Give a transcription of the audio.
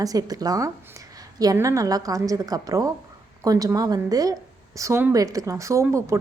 சேர்த்துக்கலாம். எண்ணெய் நல்லா காஞ்சதுக்கப்புறம் கொஞ்சமாக வந்து சோம்பு எடுத்துக்கலாம். சோம்பு போட்டு.